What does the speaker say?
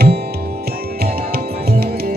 काय तुमच्या गावात?